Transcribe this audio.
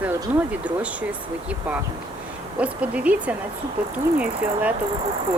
Одно відрощує свої пагони. Ось подивіться на цю петунію фіолетового кольору.